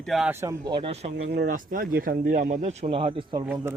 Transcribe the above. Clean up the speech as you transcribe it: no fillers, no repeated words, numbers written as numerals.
এটা আসাম বর্ডার সংলগ্ন রাস্তা, যেখান দিয়ে আমাদের সোনাহাট স্থলবন্দরে।